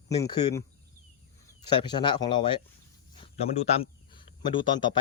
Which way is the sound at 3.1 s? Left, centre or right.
Centre.